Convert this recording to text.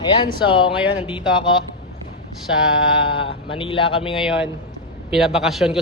Ayan, so ngayon nandito ako sa Manila kami ngayon. Pinabakasyon ko.